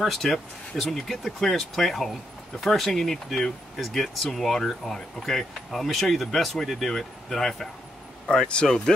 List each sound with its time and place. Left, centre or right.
0.0 s speech: centre
8.5 s speech: left